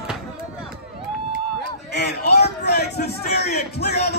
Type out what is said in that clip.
And arm drags Hysteria clear out of